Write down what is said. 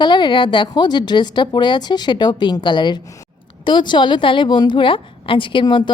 কালারের, আর দেখো যে ড্রেসটা পরে আছে সেটাও পিঙ্ক কালারের। তো চলো তাহলে বন্ধুরা, আজকের মতো।